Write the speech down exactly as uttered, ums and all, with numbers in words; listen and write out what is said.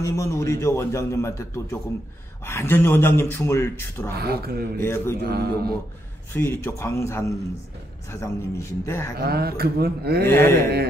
님은 우리 저 원장님한테 또 조금 완전히 원장님 춤을 추더라고. 아, 그래요? 예, 그 저기 아. 뭐 수일이 쪽 광산 사장님이신데 하여간 또- 아, 그분? 예, 예. 예.